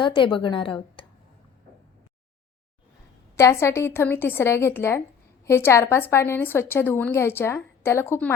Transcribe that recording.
ते बघणार आहोत. त्यासाठी इथं मी तिसऱ्या घेतल्या. हे 4-5 पाण्याने स्वच्छ धुवून घ्यायच्या. त्याला खूप.